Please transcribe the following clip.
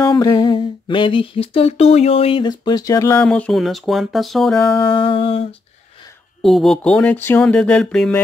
Nombre, me dijiste el tuyo y después charlamos unas cuantas horas. Hubo conexión desde el primer.